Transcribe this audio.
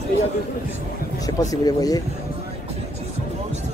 Je sais pas si vous les voyez.